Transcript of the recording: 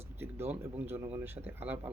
রাজনৈতিক দল এবং জনগণের সাথে আলাপ।